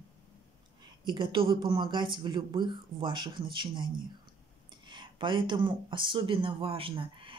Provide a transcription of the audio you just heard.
и готовы помогать в любых ваших начинаниях. Поэтому особенно важно